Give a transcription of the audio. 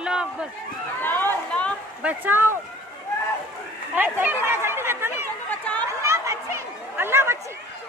अल्लाह अकबर, बचाओ, जल्दी जा, जल्दी जा, बचाओ, अल्लाह बच्ची।